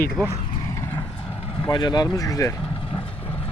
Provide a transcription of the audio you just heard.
Bak. Balyalarımız güzel.